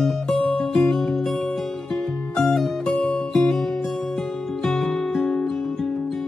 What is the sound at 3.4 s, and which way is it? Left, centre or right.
Music, centre.